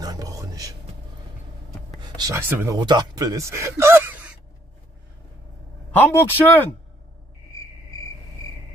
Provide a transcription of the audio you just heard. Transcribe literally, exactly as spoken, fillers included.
Nein, brauche ich nicht. Scheiße, wenn eine rote Ampel ist. Hamburg schön!